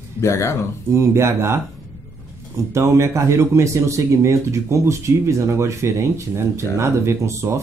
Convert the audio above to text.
BH, não? Em BH. Então, minha carreira eu comecei no segmento de combustíveis, é um negócio diferente, né? Não tinha nada a ver com software.